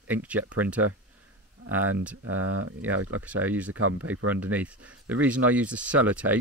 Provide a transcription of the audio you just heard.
inkjet printer, and yeah, like I say, I use the carbon paper underneath. The reason I use the sellotape